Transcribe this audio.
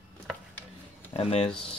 And there's